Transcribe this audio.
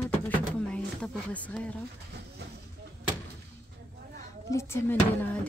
دابا شوفوا معايا طابوغي صغيرة اللي الثمن ديالها.